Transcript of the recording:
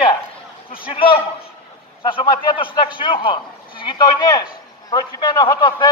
Στους συλλόγους, στα σωματεία των συνταξιούχων, στις γειτονιές, προκειμένου αυτό το θέμα.